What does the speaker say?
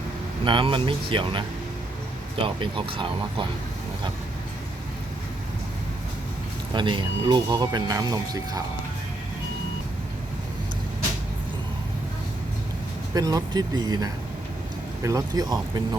น้ำมันไม่เขียวนะ จะออกเป็นขาวๆมากกว่านะครับ ตอนนี้ลูกเขาก็เป็นน้ำนมสีขาว เป็นรสที่ดีนะ เป็นรสที่ออกเป็นนม